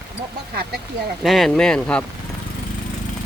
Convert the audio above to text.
บ่ขาดจักเทียหรอก แม่นแม่นครับ